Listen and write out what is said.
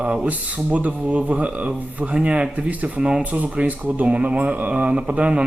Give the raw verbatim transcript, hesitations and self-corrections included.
Ось «Свобода» виганяє активістів на УНСО з Українського дому, нападає на.